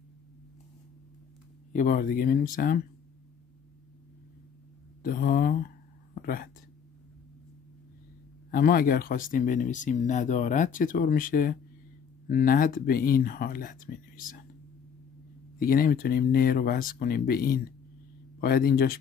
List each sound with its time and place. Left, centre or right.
1.7 s speech: left
5.0 s speech: left
6.1 s whispering: left
8.5 s speech: left
15.6 s speech: left